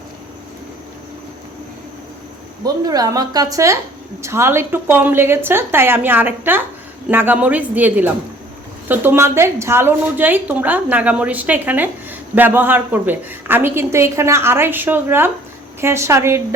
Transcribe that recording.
বন্ধুরা, আমার কাছে ঝাল একটু কম লেগেছে, তাই আমি আরেকটা নাগামরিচ দিয়ে দিলাম। তো তোমাদের ঝাল অনুযায়ী তোমরা নাগামরিচটা এখানে ব্যবহার করবে। আমি কিন্তু এখানে 250 গ্রাম খেসারির